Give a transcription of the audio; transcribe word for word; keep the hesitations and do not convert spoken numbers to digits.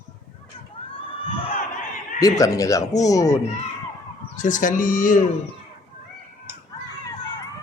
Dia bukan menyerang pun. Sekali-sekali je.